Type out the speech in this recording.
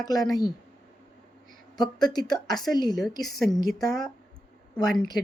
टाकला नाही. फक्त तिथं असं लिहिलं की संगीता वानखेडे.